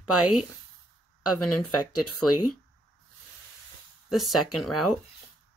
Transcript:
Bite of an infected flea. The second route.